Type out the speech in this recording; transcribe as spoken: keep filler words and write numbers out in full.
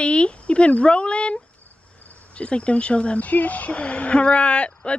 You've been rolling? She's like, don't show them. All right, let's